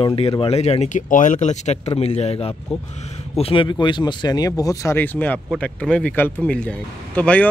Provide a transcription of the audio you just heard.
John Deere वाले, यानी कि oil clutch tractor मिल जाएगा आपको, उसमें भी कोई समस्या नहीं है। बहुत सारे इसमें आपको ट्रैक्टर में विकल्प मिल जाएंगे। तो भाई।